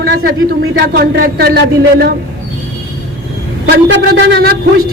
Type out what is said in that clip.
ठेवण्यासाठी तुम्ही त्या कॉन्ट्रॅक्टरला दिलेलं. पंतप्रधानांना खुश.